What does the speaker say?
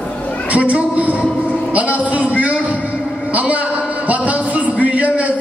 Çocuk anasız büyür ama vatansız büyüyemez.